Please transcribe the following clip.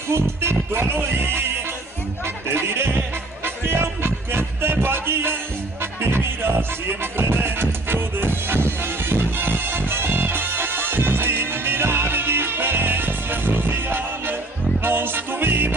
Juntito al oído te diré que aunque te vayas, vivirás siempre dentro de mí. Sin mirar diferencias sociales, nos tuvimos.